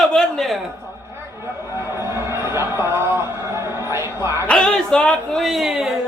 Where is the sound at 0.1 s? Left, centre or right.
Centre.